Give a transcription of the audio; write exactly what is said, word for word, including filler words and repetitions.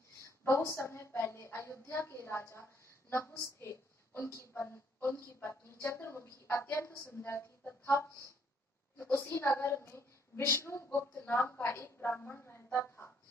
बहुत समय पहले अयोध्या के राजा नहुष थे। उनकी पन, उनकी पत्नी चंद्रमुखी अत्यंत सुंदर थी तथा उसी नगर में विष्णुगुप्त नाम का एक ब्राह्मण रहता था।